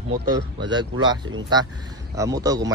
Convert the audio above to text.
Motor và dây cu loa cho chúng ta. Motor của máy.